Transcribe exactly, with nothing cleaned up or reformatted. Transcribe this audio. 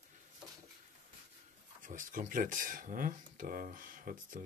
Fast komplett. Ne? Da hat's